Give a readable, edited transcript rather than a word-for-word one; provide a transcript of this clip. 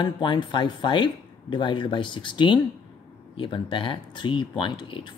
1.55 divided by 16, ये बनता है 3.85।